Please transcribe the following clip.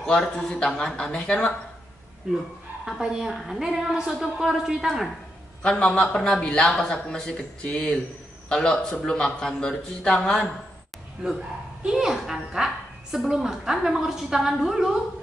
Aku harus cuci tangan, aneh kan, Mak? Loh, apanya yang aneh dengan masuk toko harus cuci tangan? Kan Mama pernah bilang pas aku masih kecil, kalau sebelum makan baru cuci tangan. Loh, iya kan, Kak? Sebelum makan memang harus cuci tangan dulu.